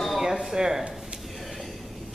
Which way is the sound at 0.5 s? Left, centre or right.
Right.